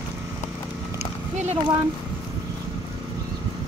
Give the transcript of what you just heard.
Here, little one.